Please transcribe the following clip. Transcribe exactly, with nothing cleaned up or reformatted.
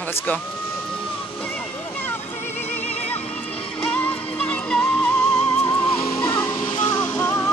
Let's go.